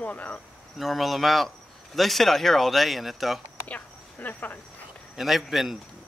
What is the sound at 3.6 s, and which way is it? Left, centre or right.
Speech, left.